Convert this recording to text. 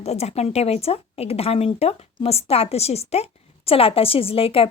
झाकण ठेवायचं एक 10 मिनटं, मस्त आता शिजते. चला आता शिजलं आहे काय.